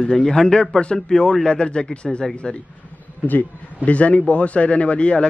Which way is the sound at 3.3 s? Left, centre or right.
Left.